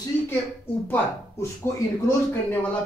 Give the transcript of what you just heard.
उसी के ऊपर उसको इनक्लोज करने वाला।